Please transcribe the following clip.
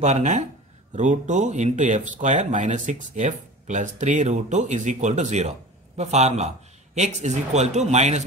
பாருங்க, root 2 into f square minus 6f plus 3 root 2 is equal to 0. இப்போ formula x is equal to minus.